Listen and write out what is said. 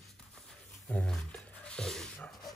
And there we go.